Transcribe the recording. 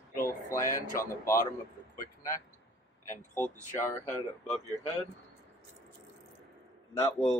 Little flange on the bottom of the Quickonnect and hold the shower head above your head. And that will